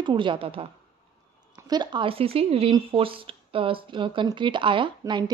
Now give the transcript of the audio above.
टूट जाता था। फिर RCC reinforced concrete आया।